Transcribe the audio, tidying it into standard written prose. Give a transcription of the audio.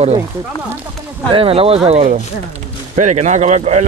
Gordo. Déjeme la bolsa, gordo. Espere que no va a comer.